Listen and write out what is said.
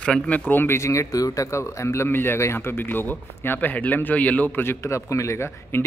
Front में Chrome Beijing है, Toyota का एम्बलम मिल जाएगा यहाँ पे, बिग लोगो। यहाँ पे हेडलैम्प जो येलो प्रोजेक्टर आपको मिलेगा।